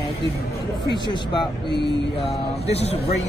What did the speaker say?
The features about the this is a very